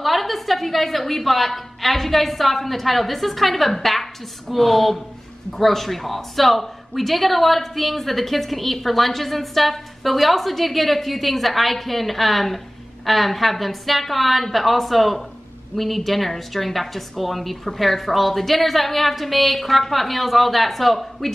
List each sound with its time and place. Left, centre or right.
0.0 s a woman's voice: centre